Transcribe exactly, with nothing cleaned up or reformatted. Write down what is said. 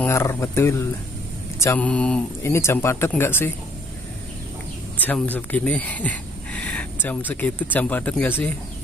Sangar betul. Jam ini jam padat nggak sih? Jam segini, jam segitu jam padat nggak sih?